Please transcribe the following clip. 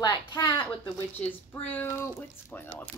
Black Cat with the Witch's Brew. What's going on with